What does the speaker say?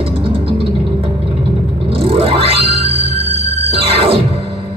(no speech)